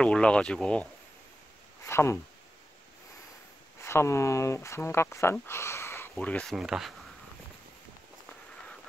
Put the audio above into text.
몰라가지고 삼각산? 모르겠습니다.